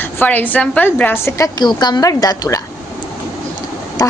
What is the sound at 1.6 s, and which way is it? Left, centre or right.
Speech, left.